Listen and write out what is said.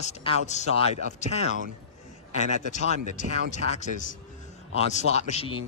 Outside of town, and at the time, the town taxes on slot machines.